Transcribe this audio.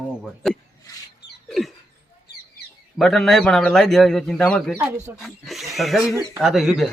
Button નહીં પણ આપણે લાવી દેવાય, તો ચિંતા મત કરી. સરખા બીજું આ તો હીરું.